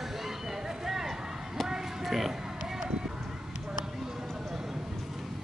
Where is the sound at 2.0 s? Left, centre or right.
Centre.